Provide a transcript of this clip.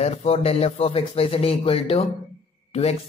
Therefore del f of x y z equal to 2x.